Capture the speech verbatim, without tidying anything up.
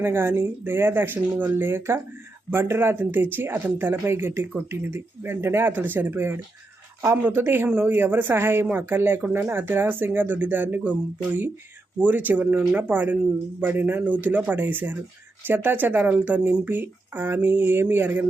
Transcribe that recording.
గాని దయాదాక్షిణ్యము లేక బండరాతిని తెచ్చి అతని తలపై గట్టిగా కొట్టినది. వెంటనే అతడు చనిపోయాడు. ఆ మృతదేహమును ఎవరి సహాయము అక్కర్లేకుండానే అతి రహస్యంగా దొడ్డిదారిన కొనిపోయి ఊరి చివరనున్న పాడుబడిన నూతిలో పడేశారు. చెత్తాచెదారాలతో నింపి ఆమె ఏమీ ఎరగని.